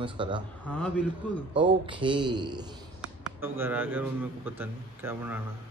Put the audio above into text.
करा। हाँ बिल्कुल। ओके। अब घर आ गया, मम्मी को पता नहीं क्या बनाना।